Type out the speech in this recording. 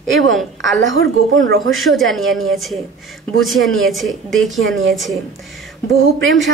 এবং আল্লাহর গোপন রহস্য জানিয়া নিয়েছে, বুঝিয়া নিয়েছে, দেখিয়া নিয়েছে। বহু প্রেম।